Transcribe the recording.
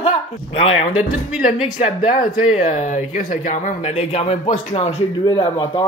Ouais, on a tout mis le mix là-dedans, tu sais, Chris, quand même, on allait quand même pas se clencher de l'huile à moteur.